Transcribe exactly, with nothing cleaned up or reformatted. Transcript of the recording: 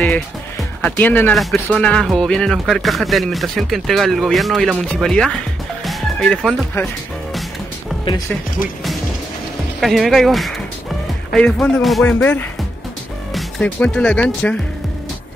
Atienden a las personas o vienen a buscar cajas de alimentación que entrega el gobierno y la municipalidad. Ahí de fondo, a ver, espérense, uy, casi me caigo. Ahí de fondo, como pueden ver, se encuentra la cancha.